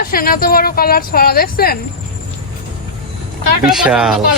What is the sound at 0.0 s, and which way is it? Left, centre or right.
Speech, left.